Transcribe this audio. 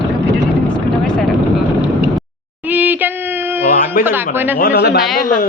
ভিডিঅ'টো স্কিপ নকৰি চাই থাকক। আগবাঢ়ি যাবি মানে। মই নহ'লে।